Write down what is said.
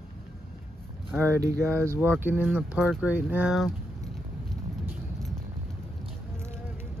Alrighty guys, walking in the park right now.